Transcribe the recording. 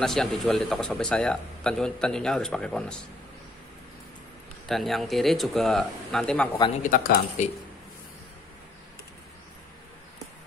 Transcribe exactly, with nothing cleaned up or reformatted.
Yang dijual di toko Shopee saya tentu, tentunya harus pakai kones. Dan yang kiri juga nanti mangkokannya kita ganti.